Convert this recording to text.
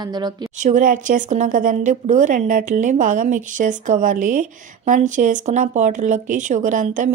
అందులోకి sugar add చేసుకున్నాం కదండి. ఇప్పుడు రెండాటిని బాగా మిక్స్ చేసుకోవాలి. మనం చేసుకున్న పౌడర్లోకి షుగర్ అంతా.